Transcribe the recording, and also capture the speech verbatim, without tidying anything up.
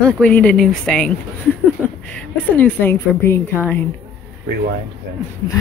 Feel like we need a new saying. What's a new saying for being kind? Rewind. Yeah.